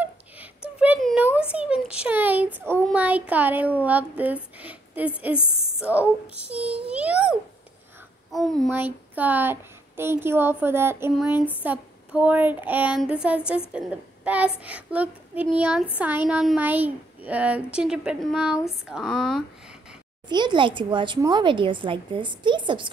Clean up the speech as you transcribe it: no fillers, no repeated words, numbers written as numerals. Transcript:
The red nose even shines. Oh my god, I love this. This is so cute. Oh my god. Thank you all for that immense support, and this has just been the best. Look, the neon sign on my gingerbread mouse. Aw. If you'd like to watch more videos like this, please subscribe.